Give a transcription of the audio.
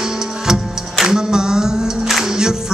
In my mind, you're